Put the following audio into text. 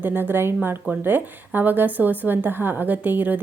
ಅದನ್ನು ಗ್ರೈಂಡ್ ಮಾಡಿಕೊಂಡ್ರೆ ಆವಾಗ ಸೋಸುವಂತಹ ಅಗತ್ಯ ಇರೋದಿಲ್ಲ.